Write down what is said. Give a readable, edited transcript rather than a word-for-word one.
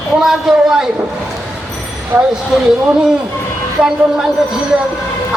ওনার যে ওয়াইফ, স্ত্রী, উনি ক্যান্টনমেন্টে ছিলেন।